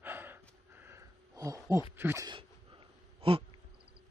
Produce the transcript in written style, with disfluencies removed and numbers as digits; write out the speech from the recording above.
저기 있다.